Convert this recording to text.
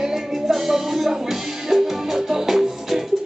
Itsaso.